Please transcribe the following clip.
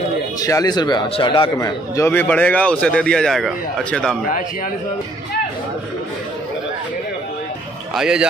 46 रुपया। अच्छा, डाक में जो भी बढ़ेगा उसे दे दिया जाएगा अच्छे दाम में। आइए।